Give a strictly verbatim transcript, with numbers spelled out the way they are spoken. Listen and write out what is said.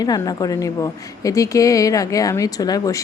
রান্না করে নিব। এদিকে এর আগে আমি চুলায় বসিয়ে।